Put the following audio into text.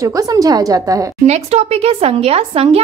को समझाया जाता है। नेक्स्ट टॉपिक है संज्ञा। संज्ञा।